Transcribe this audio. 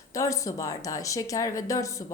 4 su bardağı şeker ve 4 su